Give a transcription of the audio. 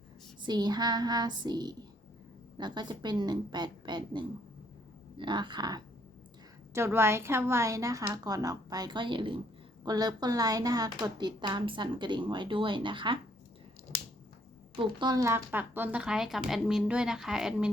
4554 แล้วก็จะเป็น 1881 นะคะ จดไว้แคปไว้นะคะ ก่อนออกไปก็อย่าลืมกด love กดไลค์นะคะ กดติดตามสั่นกระดิ่งไว้ด้วยนะคะ ปลูกต้นรักปักต้นตะไคร้กับแอดมินด้วยนะคะแอดมิน